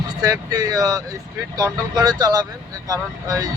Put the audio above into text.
Safety speed control করে চালাবেন, কারণ এই।